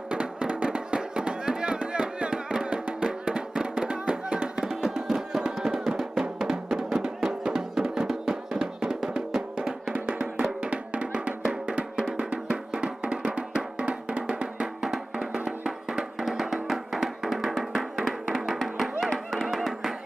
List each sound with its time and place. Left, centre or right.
0.1 s music: right
4.6 s music: centre
10.4 s music: right
14.8 s music: centre
16.2 s music: centre